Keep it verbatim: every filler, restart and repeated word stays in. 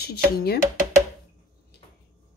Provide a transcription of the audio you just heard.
Mexidinha.